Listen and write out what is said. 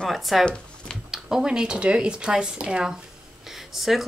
Right, so all we need to do is place our circle.